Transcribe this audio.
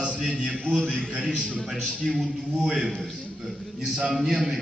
Последние годы их количество почти удвоилось. Это несомненный.